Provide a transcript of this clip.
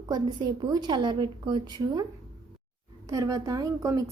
కొద్దిసేపు చల్లారబెట్టుకోవచ్చు. తర్వాత ఇంకో మిక్సీ.